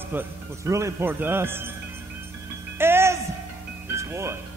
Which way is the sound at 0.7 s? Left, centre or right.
Right.